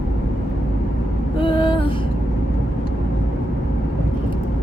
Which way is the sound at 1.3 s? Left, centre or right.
Centre.